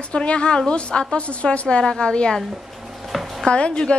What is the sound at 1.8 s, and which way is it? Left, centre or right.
Speech, left.